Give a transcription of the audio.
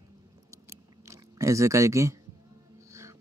ऐसे करके।